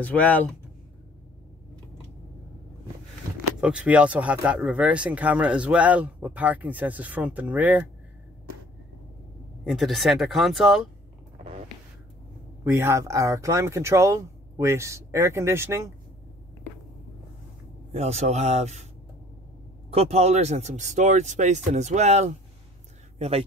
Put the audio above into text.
As well. Folks, we also have that reversing camera as well with parking sensors front and rear. Into the center console, we have our climate control with air conditioning. We also have cup holders and some storage space then as well. We have a